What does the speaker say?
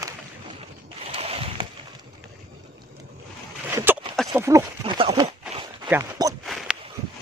Cuk, astagfirullah, mata Allah. Gaput.